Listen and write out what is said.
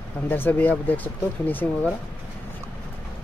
अंदर से भी आप देख सकते हो फिनिशिंग वगैरह।